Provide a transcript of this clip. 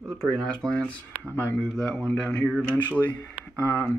Those are pretty nice plants. I might move that one down here eventually.